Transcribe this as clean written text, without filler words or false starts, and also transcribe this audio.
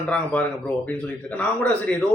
பண்ணுறாங்க பாருங்க ப்ரோ அப்படின்னு சொல்லிட்டு இருக்கேன். நான் கூட சரி ஏதோ.